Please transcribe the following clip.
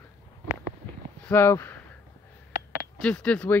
So, just this week.